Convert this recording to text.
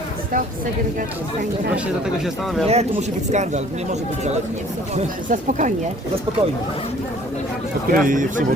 Stop segregacji sanitarnej. Właśnie dlatego się zastanawiam. Nie, tu musi być skandal, nie może być zalewnie. Za spokojnie. Za spokojnie. O której w sobotę?